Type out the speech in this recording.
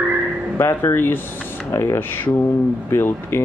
Batteries, I assume built in.